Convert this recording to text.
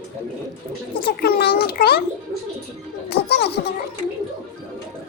কিছুক্ষণ ম্যারিনেট করে ঢেকে রেখে দেবো।